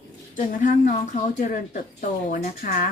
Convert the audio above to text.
จนกระทั่งน้องเขาเจริญเติบโตนะคะ